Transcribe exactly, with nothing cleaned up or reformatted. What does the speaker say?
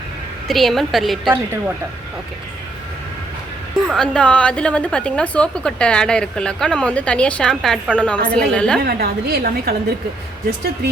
Three ml per litre. Per litre water. Okay. அந்த அதில் வந்து பார்த்தீங்கன்னா சோப்பு கொட்டை ஆட் ஆயிருக்குல்லக்கா, நம்ம வந்து தனியாக ஷாம்பு ஆட் பண்ணணும்னு அவசியம் இல்லைல்ல? அதெல்லாம் எதுவுமே வேண்டாம். அதுலேயே எல்லாமே கலந்துருக்கு. Just three.